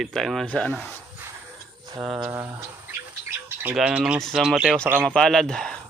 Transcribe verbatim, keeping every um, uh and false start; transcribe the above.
Dito tayo ngayon sa ano, sa hangganan ng San Mateo sa Kamapalad.